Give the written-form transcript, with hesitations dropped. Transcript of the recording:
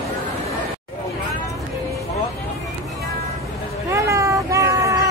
Hello guys.